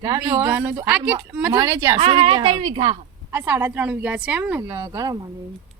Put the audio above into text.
વીઘાનો તો આ મતલબ મને 400 રૂપિયા. આ 3.5 વીઘા. આ 3.5 વીઘા છે એમ ને? એટલે ઘણા મને.